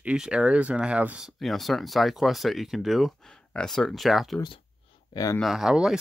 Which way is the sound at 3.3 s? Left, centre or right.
Centre.